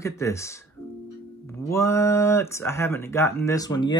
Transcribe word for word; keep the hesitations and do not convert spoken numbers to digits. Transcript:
Look at this. What? I haven't gotten this one yet.